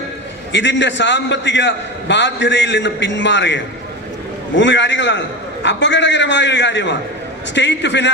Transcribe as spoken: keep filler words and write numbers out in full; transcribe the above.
ഇതിന്റെ സാമ്പത്തിക ബാധ്യതയിൽ നിന്ന് പിന്മാറുകയാണ്. മൂന്ന് കാര്യങ്ങളാണ്. അപകടകരമായൊരു കാര്യമാണ്. State finance.